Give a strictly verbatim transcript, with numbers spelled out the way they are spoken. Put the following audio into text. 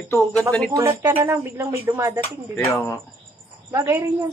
Ito, ang ganda nito. Magugulat ka na lang, biglang may dumadating, di ba? Kaya nga. Bagay rin yan.